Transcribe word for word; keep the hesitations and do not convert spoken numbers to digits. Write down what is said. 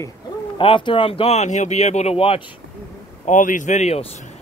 After I'm gone, he'll be able to watch all these videos.